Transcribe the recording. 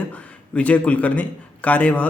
विजय कुलकर्णी, कार्यवाह.